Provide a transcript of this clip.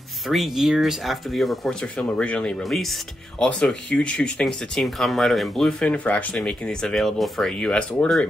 3 years after the Overcourser film originally released. Also, huge, huge thanks to Team Kamen Rider and Bluefin for actually making these available for a US order. It